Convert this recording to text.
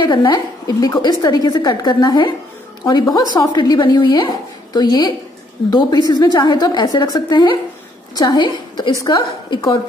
क्या करना है, इडली को इस तरीके से कट करना है और ये बहुत सॉफ्ट इडली बनी हुई है, तो ये दो पीसेस में चाहे तो आप ऐसे रख सकते हैं, चाहे तो इसका एक और।